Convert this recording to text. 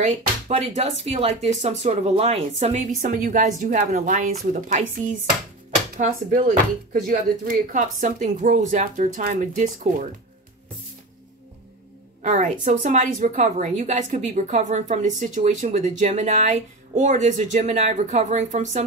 Right? But it does feel like there's some sort of alliance. So maybe some of you guys do have an alliance with a Pisces possibility, because you have the Three of Cups. Something grows after a time of discord. All right, so somebody's recovering. You guys could be recovering from this situation with a Gemini, or there's a Gemini recovering from